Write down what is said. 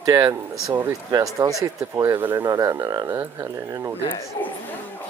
Den som ryttmästaren sitter på är väl en ardenner, eller? Eller är det nordis?